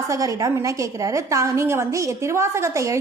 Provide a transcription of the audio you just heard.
வாசகரிடம் என்ன கேட்குறாரு, நீங்க வந்து திருவாசகத்தை.